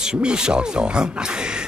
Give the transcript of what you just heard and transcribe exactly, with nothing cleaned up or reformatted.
Smysl to, ha?